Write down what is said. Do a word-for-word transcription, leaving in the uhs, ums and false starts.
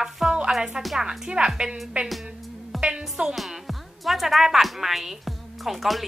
Raffle อะไรสักอย่างอะที่แบบเป็นเป็นเป็นสุ่มว่าจะได้บัตรไหมของเกาหลี